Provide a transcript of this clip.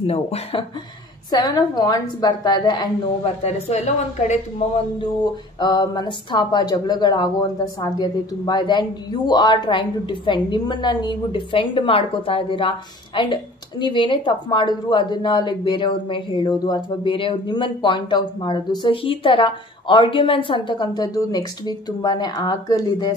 No. Seven of Wands ಬರ್ತಾ ಇದೆ and no ಬರ್ತಾ ಇದೆ. ಸೊ ಎಲ್ಲೋ ಒಂದು ಕಡೆ ತುಂಬ ಒಂದು ಮನಸ್ತಾಪ, ಜಗಳಗಳಾಗುವಂಥ ಸಾಧ್ಯತೆ ತುಂಬ ಇದೆ. And you are trying to defend, ನಿಮ್ಮನ್ನು ನೀವು ಡಿಫೆಂಡ್ ಮಾಡ್ಕೋತಾ ಇದ್ದೀರಾ. ಆ್ಯಂಡ್ ನೀವೇನೇ ತಪ್ಪು ಮಾಡಿದ್ರು ಅದನ್ನು ಲೈಕ್ ಬೇರೆಯವ್ರ ಮೇಲೆ ಹೇಳೋದು ಅಥವಾ ಬೇರೆಯವ್ರು ನಿಮ್ಮನ್ನು ಪಾಯಿಂಟ್ ಔಟ್ ಮಾಡೋದು. ಸೊ ಈ ಥರ ಆರ್ಗ್ಯುಮೆಂಟ್ಸ್ ಅಂತಕ್ಕಂಥದ್ದು ನೆಕ್ಸ್ಟ್ ವೀಕ್ ತುಂಬಾ ಆಗಲಿದೆ.